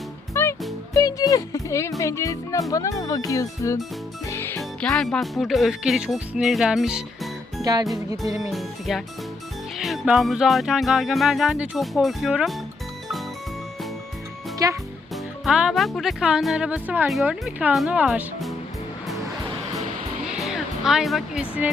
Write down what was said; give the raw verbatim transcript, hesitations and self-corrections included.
Ay pencere, evin penceresinden bana mı bakıyorsun? Gel bak, burada öfkeli, çok sinirlenmiş. Gel biz gidelim en iyisi, gel. Ben bu zaten Gargamel'den de çok korkuyorum. Gel. Aa bak, burada Kaan'ın arabası var. Gördün mü? Kaan'ı var. Ay bak üstüne.